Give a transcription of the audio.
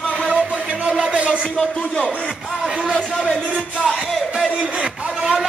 Huevo, porque no hablas de los hijos tuyos. Ah, tú lo sabes, lírica, Beril. Ah, no habla.